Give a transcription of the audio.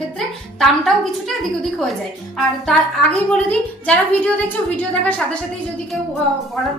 ক্ষেত্রে দামটাও কিছুটা এদিক ওদিক হয়ে যায়। আর তার আগেই বলে দিই, যারা ভিডিও দেখছো, ভিডিও দেখার সাথে সাথেই যদি কেউ অর্ডার